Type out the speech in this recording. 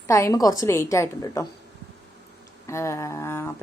Time കുറച്ച് late ആയിട്ടുണ്ട് കേട്ടോ. അപ്പോൾ.